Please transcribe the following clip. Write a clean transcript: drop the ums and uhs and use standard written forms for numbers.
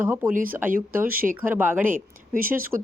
Police आयुक्त शेखर बागडे, विशेष.